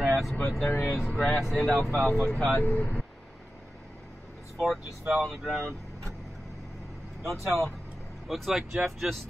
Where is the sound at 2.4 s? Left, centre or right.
Left.